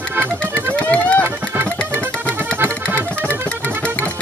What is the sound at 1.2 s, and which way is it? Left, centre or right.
Music, right.